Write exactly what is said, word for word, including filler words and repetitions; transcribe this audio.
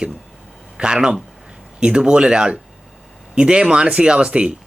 കാരണം ഇതുപോലൊരാൾ ഇതേ മാനസികാവസ്ഥയിൽ.